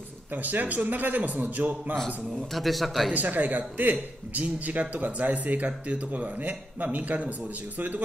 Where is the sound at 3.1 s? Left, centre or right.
Right.